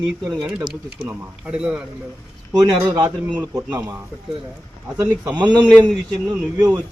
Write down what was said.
నీతో కానీ డబ్బులు తీసుకున్నామా? అడగలేదు, అడగలేదు. పోనీ ఆ రోజు రాత్రి మిమ్మల్ని కొట్టినామా? కొట్టలేదులే. అసలు నీకు సంబంధం లేని విషయంలో నువ్వే వచ్చి.